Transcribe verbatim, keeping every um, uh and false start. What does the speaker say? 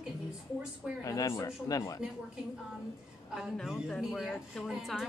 And use Foursquare and other And then where? social And then what? networking. Um, I don't know. Then we're killing time.